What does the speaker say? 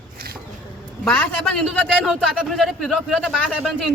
बाळासाहेबांनी हिंदुत्व ते नव्हतं. आता तुम्ही जरी फिरवता बाळासाहेबांचे.